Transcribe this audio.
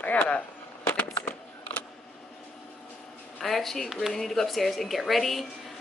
I gotta fix it. I actually really need to go upstairs and get ready.